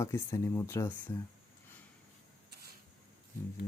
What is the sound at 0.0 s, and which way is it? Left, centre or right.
Speech, centre.